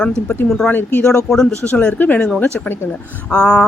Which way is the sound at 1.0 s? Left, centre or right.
Centre.